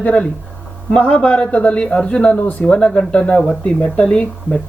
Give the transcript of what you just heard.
ಮಹಾಭಾರತದಲ್ಲಿ ಅರ್ಜುನನು ಶಿವನ ಗಂಟನ ಒತ್ತಿ ಮೆಟ್ಟಲಿ.